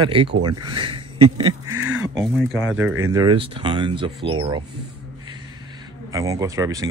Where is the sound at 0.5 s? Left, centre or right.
Centre.